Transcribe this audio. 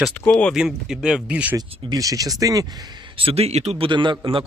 Частково він іде в більшій частині сюди, і тут буде на.